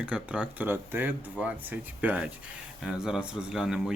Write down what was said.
Трактора Т-25. Зараз розглянемо.